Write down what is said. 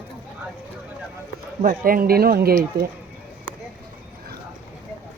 ಬಟ್ಟೆ ಅಂಗಡಿನೂ ಹಂಗೆ ಐತೆ.